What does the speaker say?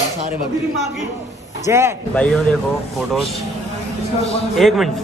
सारे वक्त। जय भाइयों देखो फोटोज, एक मिनट।